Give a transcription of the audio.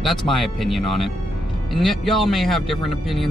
That's my opinion on it. And y'all may have different opinions.